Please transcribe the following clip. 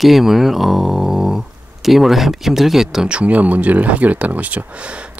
게이머를 힘들게 했던 중요한 문제를 해결했다는 것이죠.